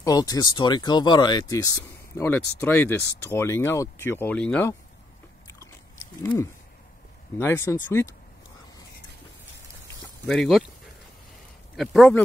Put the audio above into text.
Old historical varieties. Now let's try this Trollinger or Trollinger. Nice and sweet. Very good. A problem